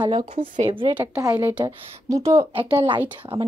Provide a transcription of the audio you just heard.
ভালো, খুব ফেভারেট একটা হাইলাইটার। দুটো, একটা লাইট মানে।